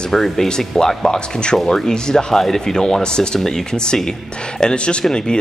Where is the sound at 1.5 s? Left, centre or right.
Centre.